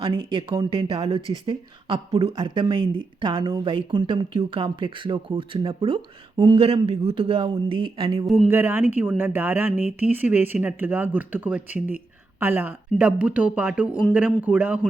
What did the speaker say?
అని అకౌంటెంట్ ఆలోచిస్తే అప్పుడు అర్థమైంది, తాను వైకుంఠం క్యూ కాంప్లెక్స్లో కూర్చున్నప్పుడు ఉంగరం బిగుతుగా ఉంది అని ఉంగరానికి ఉన్న దారాన్ని తీసివేసినట్లుగా గుర్తుకు వచ్చింది. అలా డబ్బుతో పాటు ఉంగరం కూడా.